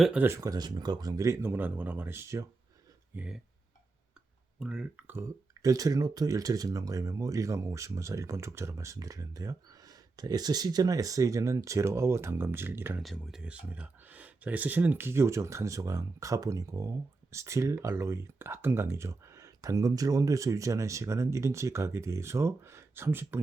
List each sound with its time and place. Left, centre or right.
0.3 s speech: right
3.1 s speech: right
4.6 s speech: centre
4.9 s speech: right
5.6 s speech: right
13.0 s speech: centre
13.4 s speech: centre